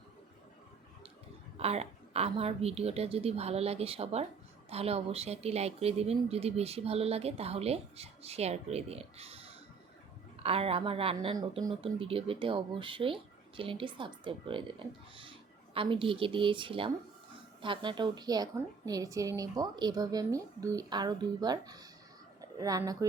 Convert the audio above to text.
আর আমার ভিডিওটা যদি ভালো লাগে সবার, তাহলে অবশ্যই একটি লাইক করে দেবেন। যদি বেশি ভালো লাগে তাহলে শেয়ার করে দেবেন। আর আমার রান্নার নতুন নতুন ভিডিও পেতে অবশ্যই চ্যানেলটি সাবস্ক্রাইব করে দেবেন। আমি ঢেকে দিয়েছিলাম, ঢাকনাটা উঠিয়ে এখন নেড়ে চেড়ে নেব। এভাবে আমি আরও দুইবার রান্না করে।